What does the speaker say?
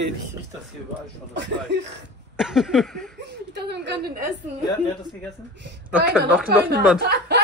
Ich riech das hier überall schon, das Fleisch. Ich dachte, man kann den essen. Ja, wer hat das gegessen? Noch niemand.